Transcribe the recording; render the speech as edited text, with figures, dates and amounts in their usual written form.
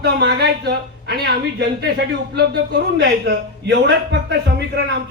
मागायचं आणि आम्ही जनतेसाठी उपलब्ध करून द्यायचं, एवढंच फक्त समीकरण आमच्या.